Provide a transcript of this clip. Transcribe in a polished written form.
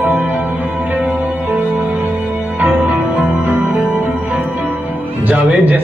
Javed.